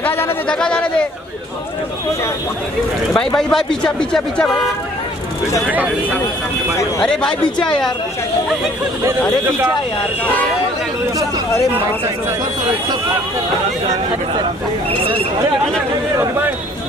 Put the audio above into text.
जगह जाने दे, जगह जाने दे। भाई भाई भाई पीछे पीछे पीछे भाई। अरे भाई पीछे आ यार, अरे पीछे आ यार। अरे।